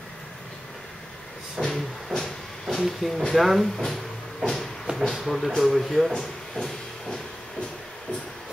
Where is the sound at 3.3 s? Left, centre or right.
Centre.